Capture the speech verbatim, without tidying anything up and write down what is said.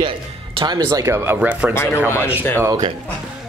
Yeah, time is like a, a reference of how I know, I much. Understand. Oh, okay.